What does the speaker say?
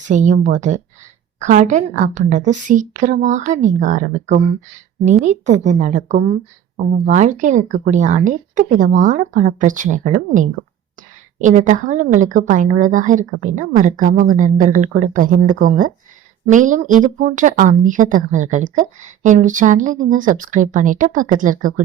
செய்யும்போது கடன் அப்படின்றது சீக்கிரமாக நீங்க ஆரம்பிக்கும். நினைத்தது நடக்கும். உங்க வாழ்க்கையில் இருக்கக்கூடிய அனைத்து விதமான பண பிரச்சனைகளும் நீங்கும். இந்த தகவல் உங்களுக்கு பயனுள்ளதாக இருக்கு அப்படின்னா மறக்காம உங்க நண்பர்கள் கூட பகிர்ந்துக்கோங்க. மேலும் இது போன்ற ஆன்மீக தகவல்களுக்கு என்னோட சேனலை நீங்கள் சப்ஸ்கிரைப் பண்ணிட்டு பக்கத்தில் இருக்கக்கூடிய